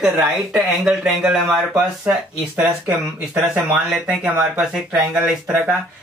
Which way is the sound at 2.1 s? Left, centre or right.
Right.